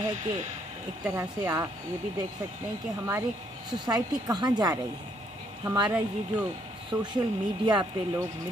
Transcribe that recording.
है कि एक तरह से आप ये भी देख सकते हैं कि हमारी सोसाइटी कहाँ जा रही है। हमारा ये जो सोशल मीडिया पे लोग।